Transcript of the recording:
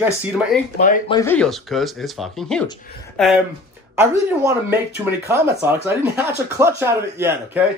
Guys see to my videos because it's fucking huge. I really didn't want to make too many comments on it because I didn't hatch a clutch out of it yet, okay?